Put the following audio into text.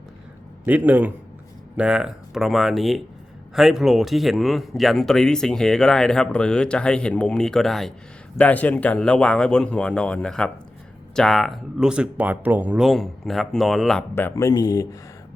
นิดนึง นะประมาณนี้ให้โผล่ที่เห็นยันตรีที่สิงเหก็ได้นะครับ หรือจะให้เห็นมุมนี้ก็ได้ ได้เช่นกันแล้ววางไว้บนหัวนอนนะครับ จะรู้สึกปลอดโปร่งโล่งนะครับ นอนหลับแบบไม่มี